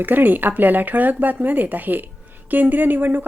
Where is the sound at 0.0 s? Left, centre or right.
Right.